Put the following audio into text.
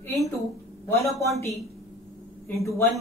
Into 1 upon t into 1.